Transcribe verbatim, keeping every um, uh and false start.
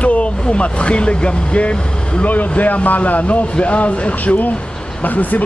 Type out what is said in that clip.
פתאום הוא מתחיל לגמגם, הוא לא יודע מה לענות, ואז איכשהו מכניסים.